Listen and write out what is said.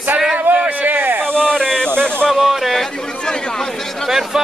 Alzate la voce! Per favore, per favore, per favore.